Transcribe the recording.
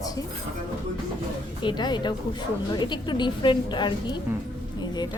এটাও খুব সুন্দর, এটা একটু ডিফারেন্ট আর কি। এই যে এটা।